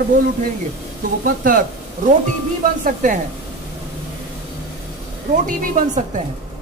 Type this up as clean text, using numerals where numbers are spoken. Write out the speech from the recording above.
बोल उठेंगे तो वो पत्थर रोटी भी बन सकते हैं, रोटी भी बन सकते हैं।